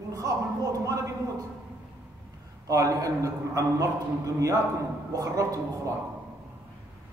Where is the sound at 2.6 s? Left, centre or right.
Right.